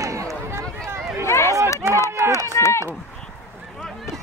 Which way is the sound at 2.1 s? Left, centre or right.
Right.